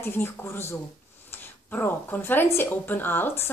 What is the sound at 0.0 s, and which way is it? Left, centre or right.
A woman's voice, left.